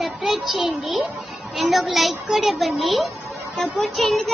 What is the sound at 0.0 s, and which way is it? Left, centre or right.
A child's voice, centre.